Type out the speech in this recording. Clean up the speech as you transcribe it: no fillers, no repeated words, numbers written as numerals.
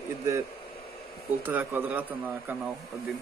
Іде 1,5 квадрата на канал один.